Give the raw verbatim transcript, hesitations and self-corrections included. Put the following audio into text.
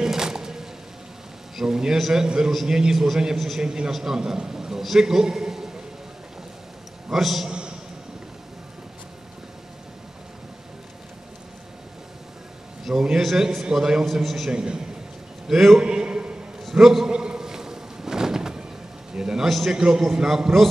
Żołnierze wyróżnieni złożeniem przysięgi na sztandar. Do szyku. Marsz! Żołnierze składający przysięgę. W tył. Zwrót! jedenaście kroków na wprost.